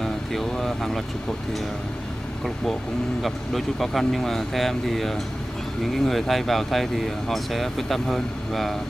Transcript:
Thiếu hàng loạt trụ cột thì câu lạc bộ cũng gặp đôi chút khó khăn, nhưng mà theo em thì những người thay vào thay thì họ sẽ quyết tâm hơn và.